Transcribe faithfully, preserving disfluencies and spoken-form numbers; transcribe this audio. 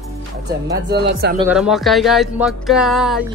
अच्छा मजा लाग्छ हाम्रो घरमा मकै गाइस, मकै।